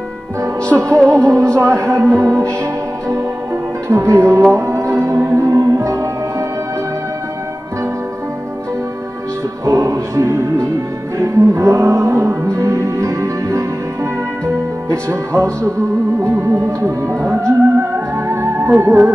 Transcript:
Suppose I had no wish to be alive. Suppose you didn't love me. It's impossible to imagine a world.